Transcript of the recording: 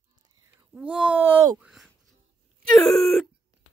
Whoa! Dude!